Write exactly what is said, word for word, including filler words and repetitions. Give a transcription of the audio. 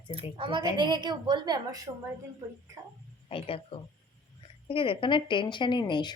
আমাকে দেখে কেউ বলবে আমার সোমবার দিন পরীক্ষা? এই দেখো, ঠিক আছে, কোনো টেনশনই নেই।